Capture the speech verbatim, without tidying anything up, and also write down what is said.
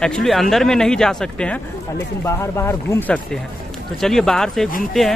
Actually अंदर में नहीं जा सकते हैं, लेकिन बाहर बाहर घूम सकते हैं। तो चलिए बाहर से घूमते हैं।